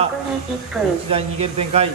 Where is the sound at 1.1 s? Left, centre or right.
Centre.